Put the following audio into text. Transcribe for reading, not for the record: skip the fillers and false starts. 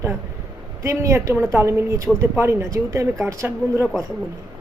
তেমনি একটা মানে তাল মিলিয়ে চলতে পারি না, যেহেতু আমি কাটছাঁট বন্ধুরা কথা বলি।